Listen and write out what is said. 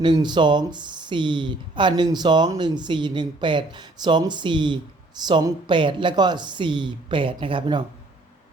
1 2 4 1 2 1 4 1 8 2 4 2 8 แล้วก็ 48 นะครับพี่น้อง